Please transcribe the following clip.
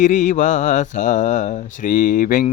ಗಿರಿವಾಸ Shri.